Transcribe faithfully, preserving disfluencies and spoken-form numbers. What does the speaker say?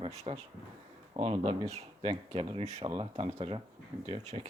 Arkadaşlar. Onu da bir denk gelir inşallah tanıtacağım. Video çek.